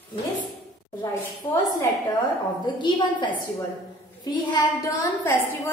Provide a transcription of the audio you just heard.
Means write first letter of the given festival. We have done festival.